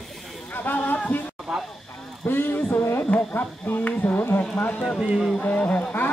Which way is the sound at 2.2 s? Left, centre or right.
Left.